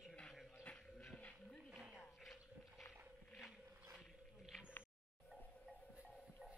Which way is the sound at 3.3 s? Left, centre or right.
Centre.